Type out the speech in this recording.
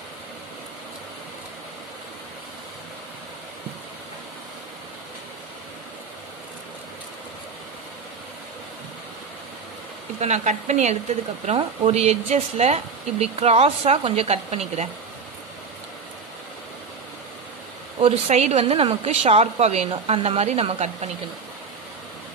இப்போ நான் கட் பண்ணி எடுத்ததுக்கப்புறம் ஒரு எட்ஜஸில் இப்படி க்ராஸாக கொஞ்சம் கட் பண்ணிக்கிறேன். ஒரு சைடு வந்து நமக்கு ஷார்ப்பாக வேணும், அந்த மாதிரி நம்ம கட் பண்ணிக்கணும்.